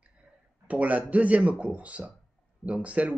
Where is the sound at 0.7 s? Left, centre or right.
Right.